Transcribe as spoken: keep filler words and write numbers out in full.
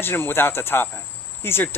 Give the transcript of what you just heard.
Imagine him without the top hat. He's your